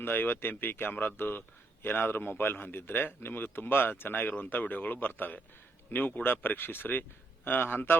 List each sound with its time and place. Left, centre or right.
0.0 s a man's voice: left